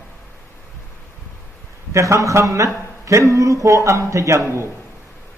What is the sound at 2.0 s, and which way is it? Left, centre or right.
A man's voice, right.